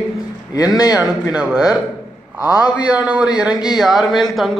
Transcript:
என்னை அனுப்பினவர் ஆவியானவர் இறங்கி யார் மேல் தங்கு.